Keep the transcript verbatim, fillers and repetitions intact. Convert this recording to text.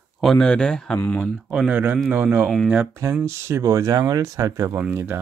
오늘의 한문, 오늘은 논어 옹야편 십오 장을 살펴봅니다.